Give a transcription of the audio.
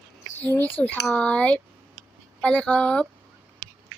ชีวิตสุดท้าย ไปเลยครับ